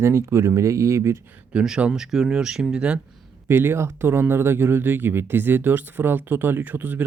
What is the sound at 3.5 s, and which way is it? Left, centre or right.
Speech, right.